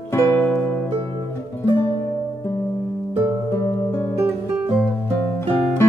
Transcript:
(no speech)